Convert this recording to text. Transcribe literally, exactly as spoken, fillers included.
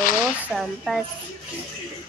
Sampai.